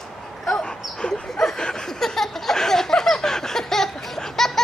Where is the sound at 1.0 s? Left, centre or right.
Centre.